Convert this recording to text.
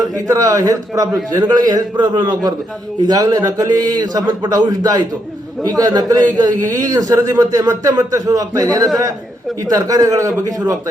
ಈ ಥರ health problem, ಜನಗಳಿಗೆ ಹೆಲ್ತ್ ಪ್ರಾಬ್ಲಮ್ ಆಗಬಾರ್ದು. ಈಗಾಗಲೇ ನಕಲಿ ಸಂಬಂಧಪಟ್ಟ ಔಷಧ ಆಯಿತು. ಈಗ ನಕಲಿ ಈಗ ಸರದಿ ಮತ್ತೆ ಮತ್ತೆ ಮತ್ತೆ ಶುರು ಆಗ್ತಾ ಇದೆ. ಏನಂದ್ರೆ ಈ ತರಕಾರಿಗಳ ಬಗ್ಗೆ ಶುರು ಆಗ್ತಾ ಇದೆ.